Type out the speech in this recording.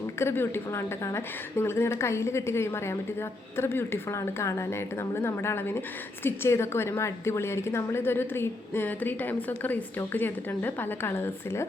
ഭയങ്കര ബ്യൂട്ടിഫുൾ ആണ് കാണാൻ. നിങ്ങൾക്ക് നിങ്ങളുടെ കയ്യിൽ കിട്ടി കഴിയുമ്പോൾ അറിയാൻ പറ്റും ഇത് അത്ര ബ്യൂട്ടിഫുൾ ആണ് കാണാനായിട്ട്. നമ്മൾ നമ്മുടെ അളവിന് സ്റ്റിച്ച് ചെയ്തൊക്കെ വരുമ്പോൾ അടിപൊളിയായിരിക്കും. നമ്മളിതൊരു ത്രീ ടൈംസൊക്കെ റീസ്റ്റോക്ക് ചെയ്തിട്ടുണ്ട് പല കളേഴ്സിൽ.